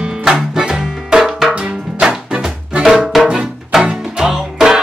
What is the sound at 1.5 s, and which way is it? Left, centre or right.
Music, centre.